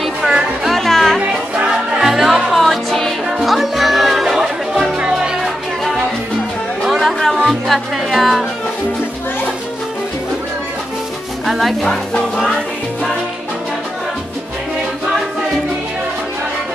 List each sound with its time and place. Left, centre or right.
0.7 s music: centre
1.2 s music: centre
2.0 s music: centre
6.8 s chatter: centre
7.3 s music: centre
11.4 s speech: centre